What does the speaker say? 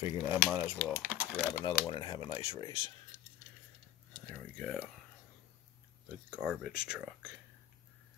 Figured I might as well grab another one and have a nice race. There we go. The garbage truck.